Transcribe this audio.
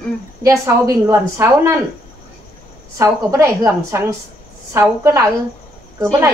ꞌDiu sau bình luận sau ꞌnặn, sau ꞌcọ báu đảy hưởng săng sau ꞌcọ đaư, ꞌcọ báu đảy.